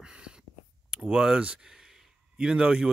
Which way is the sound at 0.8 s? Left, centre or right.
Centre.